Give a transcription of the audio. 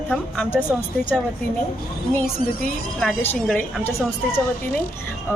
प्रथम आमच्या संस्थेच्या वतीने मी स्मृती नागेश इंगळे आमच्या संस्थेच्या वतीने.